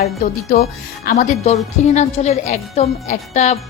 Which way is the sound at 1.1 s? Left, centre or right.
Left.